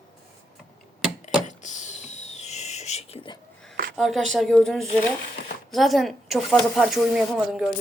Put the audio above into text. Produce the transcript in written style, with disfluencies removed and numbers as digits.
Evet. Şu şekilde. Arkadaşlar, gördüğünüz üzere zaten çok fazla parça uyumu yapamadım gördüğünüz.